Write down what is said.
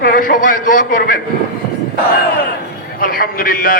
আপনারা সবাই দোয়া করবেন। আলহামদুলিল্লাহ।